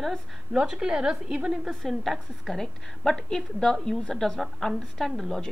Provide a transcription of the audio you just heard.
Logical errors, even if the syntax is correct, but if the user does not understand the logic.